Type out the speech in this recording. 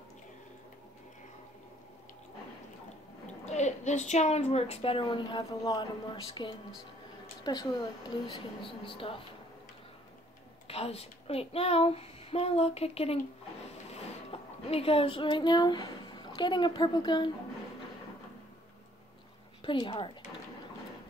This challenge works better when you have a lot of more skins, especially like blue skins and stuff. Because right now, my luck at getting a purple gun, pretty hard.